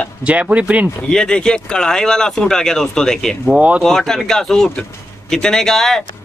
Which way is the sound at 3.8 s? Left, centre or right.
Centre.